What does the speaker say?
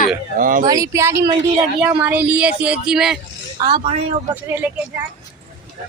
हाँ, बड़ी प्यारी मंडी लगी है हमारे लिए CSD में। आप आए और बकरे लेके जाएं।